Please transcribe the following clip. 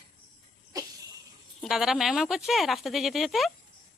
দাদারা ম্যাও ম্যাও করছে রাস্তা দিয়ে যেতে যেতে।